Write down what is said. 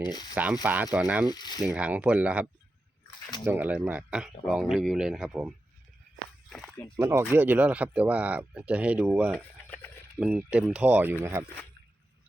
สามฝาต่อน้ำหนึ่งถังพ่นแล้วครับ ต้องอะไรมากอ่ะลองรีวิวเลยนะครับผม มันออกเยอะอยู่แล้วละครับ แต่ว่าจะให้ดูว่า มันเต็มท่ออยู่ไหมครับ